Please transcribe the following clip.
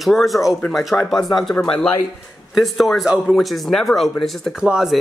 Drawers are open, my tripod's knocked over, my light. This door is open, which is never open. It's just a closet.